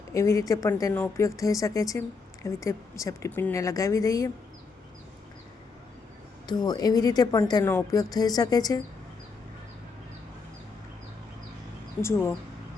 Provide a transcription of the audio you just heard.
એવી રીતે પણ તેનો ઉપયોગ થઈ શકે છે. એવી રીતે સેફ્ટી પિનને લગાવી દઈએ તો એવી રીતે પણ તેનો ઉપયોગ થઈ શકે છે. જુઓ.